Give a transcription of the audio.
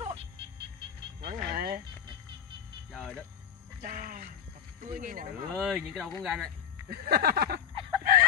Nói này. Trời đất. 10.000 Ơi, những cái đầu con gà này.